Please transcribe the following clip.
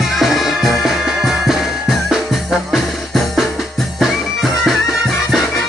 (no speech)